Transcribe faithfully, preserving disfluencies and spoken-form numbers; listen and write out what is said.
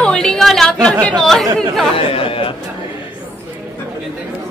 Holding all up, you can all. Yeah, yeah, yeah.